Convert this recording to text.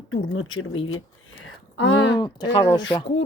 Культурно червиві. А Це хороше. Шкуру.